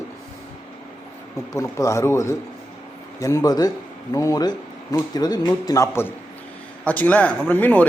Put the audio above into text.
30 30 60 80 100 120 140 ஆச்சுங்களா. அப்புறம் மீன் ஒரு.